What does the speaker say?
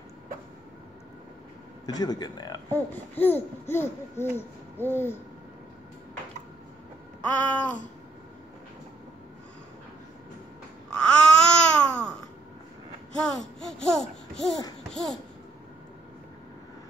Did you have a good nap?